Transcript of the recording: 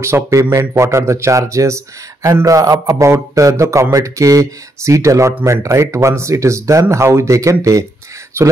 Of payment, what are the charges, and about the COMEDK seat allotment, right? Once it is done, how they can pay. So